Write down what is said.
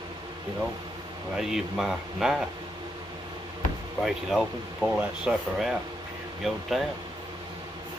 You know, I use my knife, break it open, pull that sucker out, go to town.